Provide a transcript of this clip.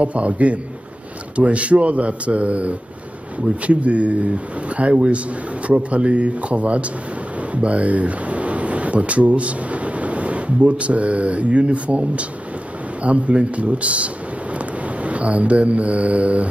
Up our game to ensure that we keep the highways properly covered by patrols, both uniformed and plainclothes, and then.